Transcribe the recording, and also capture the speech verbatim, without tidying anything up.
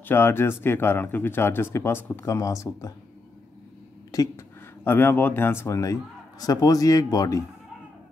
Charges के कारण, क्योंकि चार्जेस के पास खुद का मास होता है। ठीक, अब यहाँ बहुत ध्यान समझना ही। सपोज ये एक बॉडी।